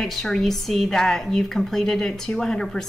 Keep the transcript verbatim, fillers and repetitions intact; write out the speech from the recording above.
Make sure you see that you've completed it to one hundred percent.